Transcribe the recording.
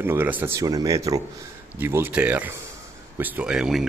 Della stazione metro di Voltaire, questo è un ingresso.